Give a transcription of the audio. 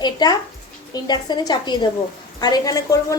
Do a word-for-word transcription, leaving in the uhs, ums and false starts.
এটা ইন্ডাকশানে চাপিয়ে দেবো। আর এখানে করবো।